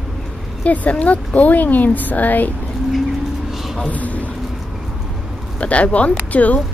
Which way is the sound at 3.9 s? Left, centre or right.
Left.